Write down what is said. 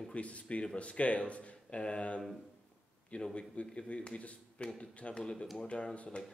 Increase the speed of our scales. You know, if we just bring up the tempo a little bit more, Darren, so like.